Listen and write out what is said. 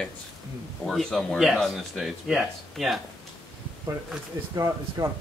Or somewhere, yes. Not in the States. But. Yes, yeah. But it's got.